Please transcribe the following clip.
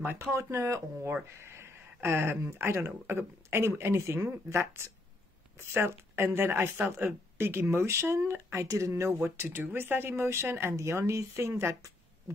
My partner or I don't know, anything that felt, and then I felt a big emotion. I didn't know what to do with that emotion, and the only thing that